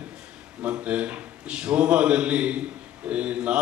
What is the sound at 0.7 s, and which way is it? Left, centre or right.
A man's voice, centre.